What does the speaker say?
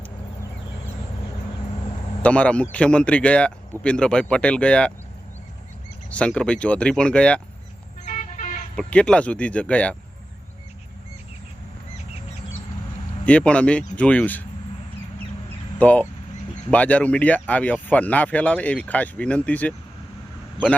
તમારા મુખ્યમંત્રી ગયા, ભૂપેન્દ્રભાઈ પટેલ ગયા, શંકરભાઈ ચૌધરી પણ ગયા, પણ કેટલા સુધી ગયા એ પણ અમે જોયું છે. તો બાજારું મીડિયા આવી અફવા ના ફેલાવે એવી ખાસ વિનંતી છે. બના.